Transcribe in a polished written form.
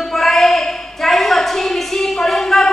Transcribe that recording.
ପରାଏ ଯାଇଅଛି ମିଶି କଳିଙ୍ଗ।